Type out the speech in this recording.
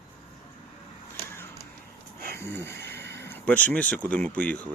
Перше місце, куди ми поїхали,